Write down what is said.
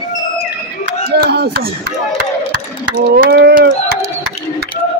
يا حسن.